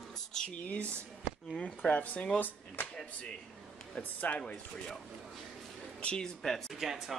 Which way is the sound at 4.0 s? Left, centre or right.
Left.